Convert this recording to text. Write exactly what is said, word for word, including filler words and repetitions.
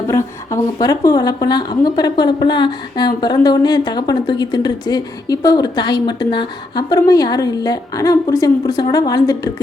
அப்புறம் அவங்க பிறப்பு வளர்ப்பெல்லாம் அவங்க பிறப்பு வளர்ப்பெல்லாம் பிறந்த உடனே தகப்பனை தூக்கி தின்றுச்சு. இப்போ ஒரு தாய் மட்டும்தான், அப்புறமா யாரும் இல்லை. ஆனால் புருஷன் புருஷனோட வாழ்ந்துட்டுருக்கு.